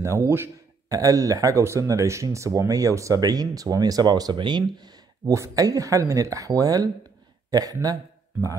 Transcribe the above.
أقل حاجة وصلنا ل 20 770 777. وفي اي حال من الأحوال إحنا مع.